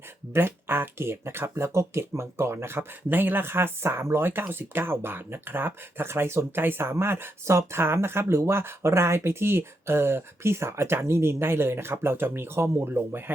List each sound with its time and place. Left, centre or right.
0.3 s speech: right